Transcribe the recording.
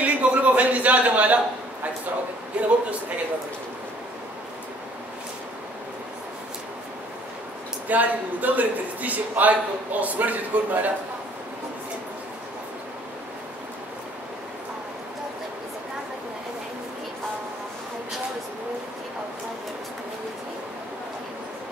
Link of loop of Henle ذاتها مالها هتستوعب. هنا برضه نفس الحاجة. بالتالي ال medullary interstitium hyperosmolarity تكون مالها. دكتور، طيب إذا كان مثلا أنا عندي hyperosmolarity أو hyperosmolarity.